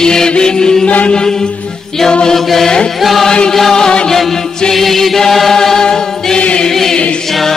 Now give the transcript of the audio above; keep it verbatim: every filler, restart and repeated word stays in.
വിൺമൺ ലോകത്തായി ദാനം ചെയ്ത ദേവേശ.